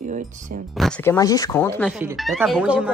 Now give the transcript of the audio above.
E 800. Nossa, aqui é mais desconto, minha filha. Já tá bom demais.